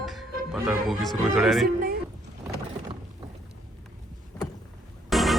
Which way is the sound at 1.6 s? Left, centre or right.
Right.